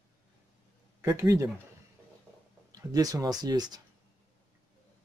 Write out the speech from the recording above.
Как видим, здесь у нас есть.